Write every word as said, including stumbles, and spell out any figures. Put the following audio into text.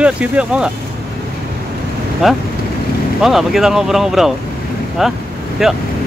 Yuk, situ yuk, mau nggak? Hah? Mau nggak kita ngobrol-ngobrol? Hah? Yuk.